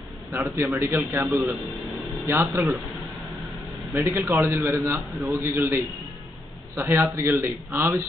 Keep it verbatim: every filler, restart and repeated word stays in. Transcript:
നടത്തിയ മെഡിക്കൽ ക്യാമ്പുകളും യാത്രകളും മെഡിക്കൽ കോളേജിൽ വരുന്ന രോഗികളുടെയും സഹയാത്രികളുടെയും ആവശ്യ.